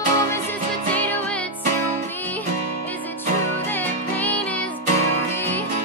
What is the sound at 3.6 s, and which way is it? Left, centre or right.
Music, centre.